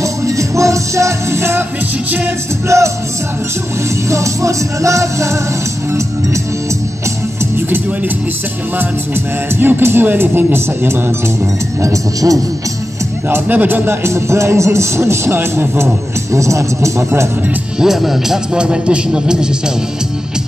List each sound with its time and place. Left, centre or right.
0.0 s music: right
2.7 s music: right
4.1 s music: right
9.6 s speech: right
11.8 s speech: right
13.3 s speech: right
16.3 s music: right
17.7 s speech: centre